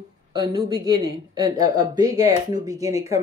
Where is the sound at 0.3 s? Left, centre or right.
Centre.